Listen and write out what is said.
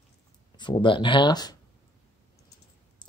Fold that in half.